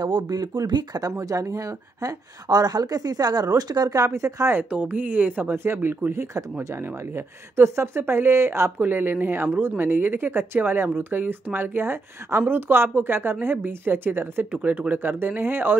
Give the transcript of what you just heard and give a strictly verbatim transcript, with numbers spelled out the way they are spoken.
वो बिल्कुल भी ख़त्म हो जानी है, है। और हल्के से इसे अगर रोस्ट करके आप इसे खाएं तो भी ये समस्या बिल्कुल ही ख़त्म हो जाने वाली है। तो सबसे पहले आपको ले लेने हैं अमरूद। मैंने ये देखिए कच्चे वाले अमरूद का इस्तेमाल किया है। अमरूद को आपको क्या करना है, बीज से अच्छी तरह से टुकड़े टुकड़े कर देने हैं और।